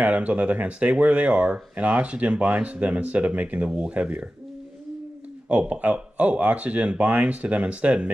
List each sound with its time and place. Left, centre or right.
0.0 s speech: right
5.5 s speech: right